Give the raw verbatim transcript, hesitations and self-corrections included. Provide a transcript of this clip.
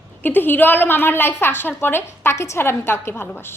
কিন্তু হিরো আলম আমার লাইফে আসার পরে তাকে ছাড়া আমি কাউকে ভালোবাসি।